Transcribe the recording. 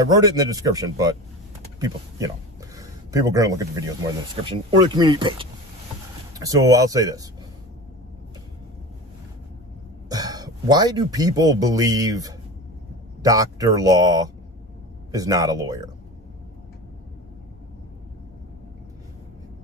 I wrote it in the description, but people, you know, people are going to look at the videos more than the description or the community page. So I'll say this. Why do people believe Dr. Law is not a lawyer?